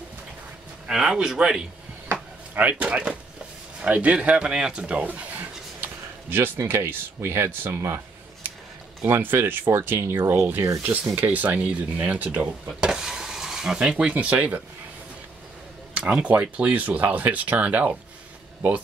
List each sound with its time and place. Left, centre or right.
0.8 s speech: centre; by 8.0 s right
9.0 s speech: right
16.0 s speech: centre